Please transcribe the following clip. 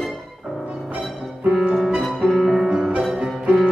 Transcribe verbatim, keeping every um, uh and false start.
(no speech)